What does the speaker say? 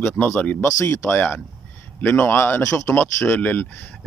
وجهه نظري البسيطة يعني، لأنه أنا شفت ماتش.